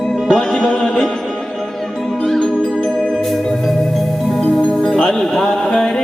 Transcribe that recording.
बुवाची गवळण होती. अल्लाह.